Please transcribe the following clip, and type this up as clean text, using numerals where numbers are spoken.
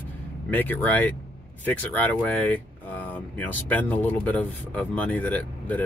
Make it right, fix it right away. You know, spend the little bit of money that it